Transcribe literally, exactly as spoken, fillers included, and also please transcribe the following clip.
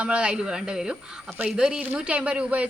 നമ്മളെ കയ്യിൽ വേണ്ടി വരും. അപ്പോൾ ഇതൊരു ഇരുന്നൂറ്റി അമ്പത് രൂപ.